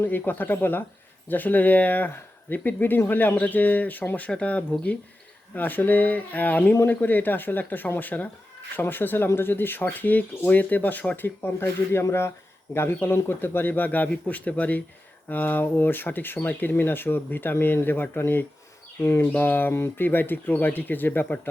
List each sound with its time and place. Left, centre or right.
0.0 s speech: left
12.7 s speech: left